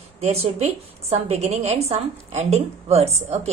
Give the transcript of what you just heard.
There should be some beginning and some ending words. Okay.